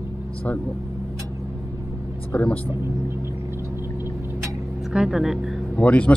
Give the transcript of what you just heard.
最後、疲れました。疲れたね。終わりにしましょう。